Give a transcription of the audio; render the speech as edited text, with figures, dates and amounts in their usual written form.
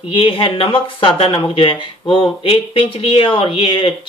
ये है नमक, सादा नमक जो है वो 1 पिंच लिए और ये।